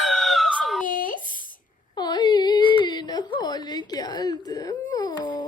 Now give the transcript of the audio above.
Misiniz? Ay ne hale geldim.